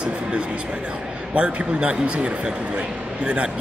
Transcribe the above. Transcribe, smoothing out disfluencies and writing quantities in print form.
For business right now? Why are people not using it effectively? Do they not